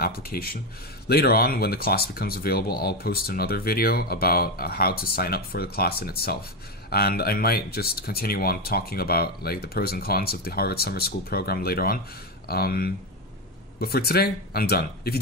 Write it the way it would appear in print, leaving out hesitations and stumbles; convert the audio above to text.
Application. Later on, when the class becomes available, I'll post another video about how to sign up for the class in itself. And I might just continue on talking about like the pros and cons of the Harvard Summer School program later on. But for today, I'm done. If you